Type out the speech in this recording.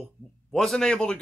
Wasn't able to